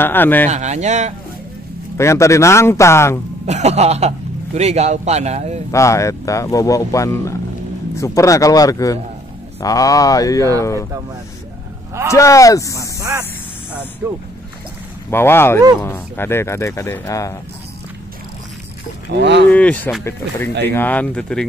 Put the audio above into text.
Aneh. Nah, hanya pengen tadi nangtang. Curiga upana. Tah eta bawa umpan super na keluarkeun. Ah, iya iya. Jas. Aduh. Bawal ini mah. Kade kade kade. Ah. Wih, sampai tering-tingan, tering.